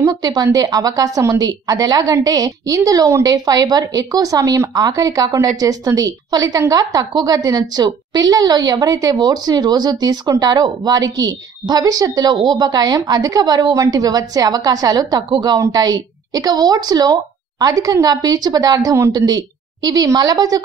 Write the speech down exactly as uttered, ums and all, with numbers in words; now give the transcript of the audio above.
విముక్తి పొందే అవకాశం ఉంది. అదెలాగంటే ఇందులో ఉండే ఫైబర్ ఎక్కువ సమయం ఆకలి కాకుండా చేస్తుంది. ఫలితంగా తక్కువగా తినొచ్చు. పిల్లల్లో ఎవరైతే ఓట్స్ ని రోజు తీసుకుంటారో వారికి భవిష్యత్తులో ఊబకాయం, అధిక బరువు వంటివి వచ్చే అవకాశాలు తక్కువగా ఉంటాయి. ఇక ఓట్స్ లో అధికంగా పీచు పదార్థం ఉంటుంది. ఇవి మలబద్ధకం.